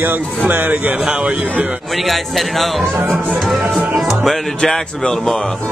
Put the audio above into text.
Young Flanagan, how are you doing? When are you guys heading home? We're heading to Jacksonville tomorrow.